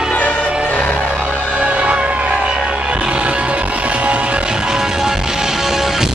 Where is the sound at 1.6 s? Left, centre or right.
Right.